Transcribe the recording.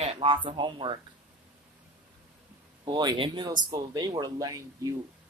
Lots of homework. Boy, in middle school, they were letting you